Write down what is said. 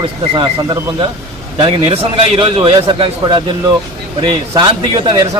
సందర్భంగా దానికి నిరసనగా ఈరోజు వైఎస్ఆర్ కాంగ్రెస్ పార్టీ ఆధ్వర్యంలో మరి శాంతియుత నిరసన.